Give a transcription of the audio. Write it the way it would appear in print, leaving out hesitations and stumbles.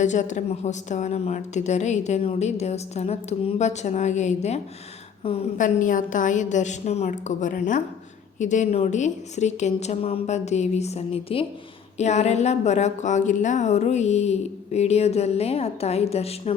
ಜಾತ್ರೆ ಮಹೋತ್ಸವನ ಮಾಡ್ತಿದ್ದಾರೆ. ಇದೆ ನೋಡಿ ದೇವಸ್ಥಾನ ತುಂಬ ಚೆನ್ನಾಗೇ ಇದೆ. ಬನ್ನಿ ಆ ತಾಯಿ ದರ್ಶನ ಮಾಡ್ಕೊಬರೋಣ. ಇದೇ ನೋಡಿ ಶ್ರೀ ಕೆಂಚಮಾಂಬ ದೇವಿ ಸನ್ನಿಧಿ. ಯಾರೆಲ್ಲ ಬರೋಕ್ಕಾಗಿಲ್ಲ ಅವರು ಈ ವಿಡಿಯೋದಲ್ಲೇ ಆ ತಾಯಿ ದರ್ಶನ.